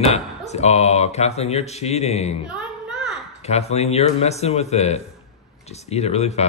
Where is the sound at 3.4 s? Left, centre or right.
Centre.